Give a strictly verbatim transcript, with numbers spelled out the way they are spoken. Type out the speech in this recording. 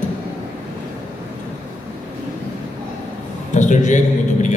Pastor Diego, muito obrigado.